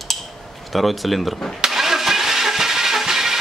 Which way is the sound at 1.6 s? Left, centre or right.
Centre.